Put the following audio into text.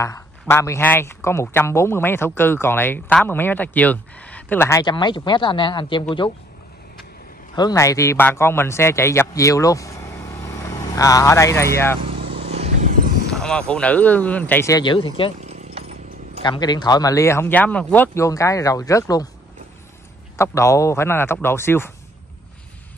32 có 140 mấy thổ cư, còn lại 80 mấy mét đất vườn, tức là 200 mấy chục mét đó anh chị em cô chú. Hướng này thì bà con mình xe chạy dập dìu luôn. Ở đây này phụ nữ chạy xe dữ thiệt chứ, cầm cái điện thoại mà lia không dám quớt vô một cái rồi rớt luôn. Tốc độ phải nói là tốc độ siêu.